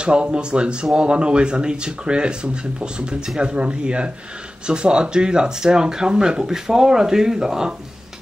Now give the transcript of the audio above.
12 muslin, so all I know is I need to create something, put something together on here. So I thought I'd do that today on camera, but before I do that,